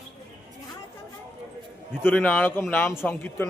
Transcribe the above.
ভিতরে নানা রকম নাম সংকীর্তন।